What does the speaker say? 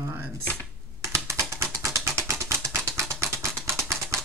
Wands.